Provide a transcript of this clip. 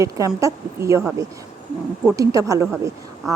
ক্রামটা ইয়ে হবে, কোটিংটা ভালো হবে।